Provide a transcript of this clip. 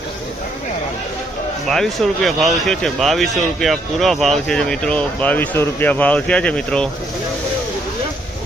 2200 રૂપિયા ભાવ થયો છે. 2200 રૂપિયા પૂરો ભાવ છે મિત્રો. 2200 રૂપિયા ભાવ થયા છે મિત્રો.